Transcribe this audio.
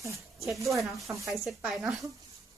เช็ดด้วยเนาะทำไปเช็ดไปเนาะ